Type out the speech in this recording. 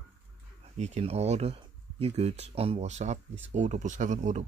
You can order your goods on WhatsApp. It's 077.